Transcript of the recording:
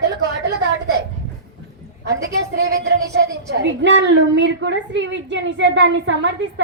కోటలు దాటుతాయి. అందుకే స్త్రీ విద్య నిషేధించారు. విజ్ఞానులు, మీరు కూడా స్త్రీ విద్య నిషేధాన్ని సమర్థిస్తారు.